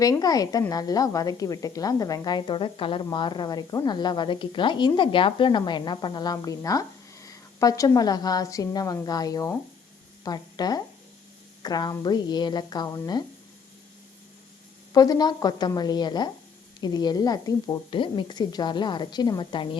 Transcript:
வெங்காயத்தை நல்லா வதக்கி விட்டுக்கலாம். அந்த வெங்காயத்தோட கலர் மாறுற வரைக்கும் நல்லா வதக்கிக்கலாம். இந்த கேப்பில் நம்ம என்ன பண்ணலாம் அப்படின்னா, பச்சை மிளகா, சின்ன வெங்காயம், பட்டை, கிராம்பு, ஏலக்காய் ஒன்று, புதினா, கொத்தமல்லி இலை, இது எல்லாத்தையும் போட்டு மிக்சி ஜாரில் அரைச்சி நம்ம தனியாக.